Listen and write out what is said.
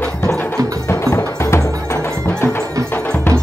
(no speech)